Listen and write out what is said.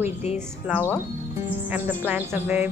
With this flower, and the plants are very